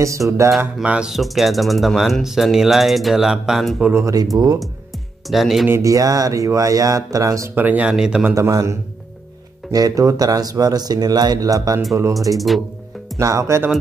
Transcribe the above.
Sudah masuk ya teman-teman, senilai 80.000. Dan ini dia riwayat transfernya nih teman-teman, yaitu transfer senilai 80.000. Nah oke teman.